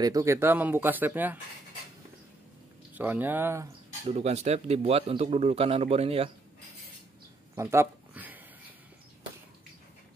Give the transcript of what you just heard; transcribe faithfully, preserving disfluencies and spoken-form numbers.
Itu kita membuka stepnya. Soalnya dudukan step dibuat untuk dudukan underbore ini ya. Mantap.